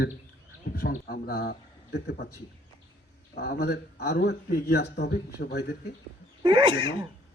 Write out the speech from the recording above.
খুব আমরা দেখতে পাচ্ছি। আমাদের আরও একটু এগিয়ে আসতে হবে কৃষক ভাইদেরকে, যেন।